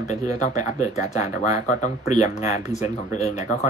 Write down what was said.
เป็นที่จะต้องไปอัปเดตกับอาจารย์แต่ว่าก็ต้องเตรียมงาน present ของตัวเองเนี่ยก็ค่อน